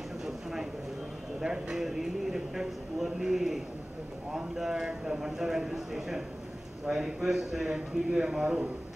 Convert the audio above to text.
వస్తున్నాయి. So that really reflects poorly on that mandal administration. So I request MPDO, MRO.